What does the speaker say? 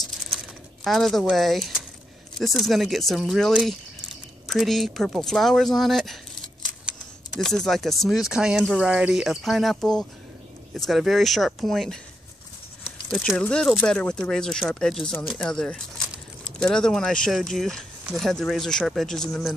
Out of the way. This is going to get some really pretty purple flowers on it. This is like a smooth cayenne variety of pineapple. It's got a very sharp point, but you're a little better with the razor sharp edges on the other. That other one I showed you that had the razor sharp edges in the middle.